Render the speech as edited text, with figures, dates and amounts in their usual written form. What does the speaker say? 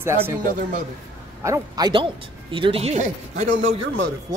That simple. How do you know their motive? I don't. Either do you. Okay, I don't know your motive.